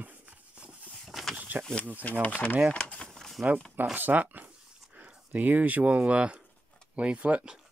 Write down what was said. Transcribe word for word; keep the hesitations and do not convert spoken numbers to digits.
Just check there's nothing else in here. Nope, that's that. The usual uh, leaflet.